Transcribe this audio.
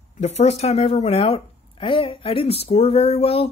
The first time I ever went out, I didn't score very well.